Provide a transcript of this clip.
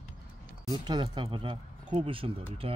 রোডটা দেখতা পাররা খুবই সুন্দর। এটা।